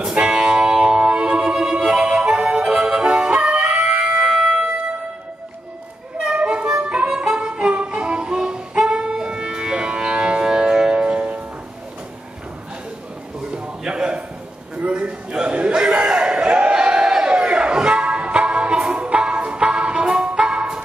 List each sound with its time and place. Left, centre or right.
0.0 s music: centre
1.4 s music: centre; by 4.1 s right
4.1 s music: centre
6.2 s harmonica: right
7.3 s music: right
10.9 s music: right
13.6 s a sound: right
16.7 s a sound: centre
17.5 s music: right